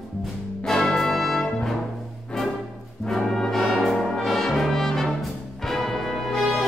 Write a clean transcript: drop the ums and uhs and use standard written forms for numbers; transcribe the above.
(no speech)